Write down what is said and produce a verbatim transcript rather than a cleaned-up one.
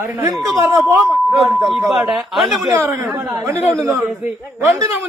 എനിക്ക് പറഞ്ഞ പോ. ഇവിടെ വണ്ടി മുന്നേ ഇറങ്ങണം. വണ്ടിന്റെ മുന്നിൽ നിന്ന് ഇറങ്ങണം. വണ്ടിന്റെ.